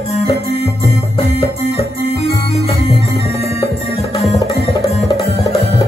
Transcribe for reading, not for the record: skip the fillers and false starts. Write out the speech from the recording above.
(no speech)